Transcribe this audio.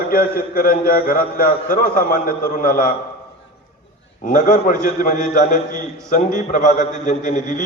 शेतकऱ्यांच्या घरातल्या सर्वसामान्य तरुणाला नगर परिषदेमध्ये जाण्याची संधी प्रभागातील जनतेने दिली.